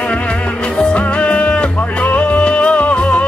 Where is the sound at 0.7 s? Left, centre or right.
Left.